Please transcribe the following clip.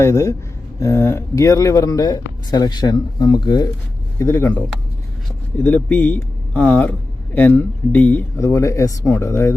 അതായത് gear ലിവറിന്റെ selection നമുക്ക് ഇതിൽ കണ്ടോ, ഇതിൽ P, R, N, D, അതുപോലെ S mode. അതായത്